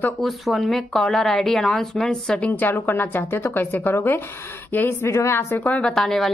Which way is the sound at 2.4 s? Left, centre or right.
Left.